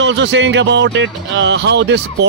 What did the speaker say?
Also saying about it, how this